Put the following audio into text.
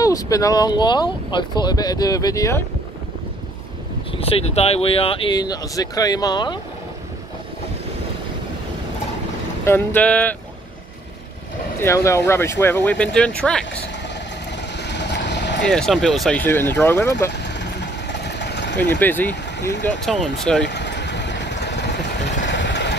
It's been a long while. I thought I better do a video. As you can see, today we are in the Cremar. And, you know, with our rubbish weather, we've been doing tracks. Yeah, some people say you do it in the dry weather, but when you're busy, you ain't got time, so.